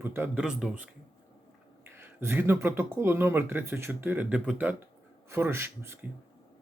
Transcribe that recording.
Депутат Дроздовський. Згідно протоколу номер 34 депутат Форошівський.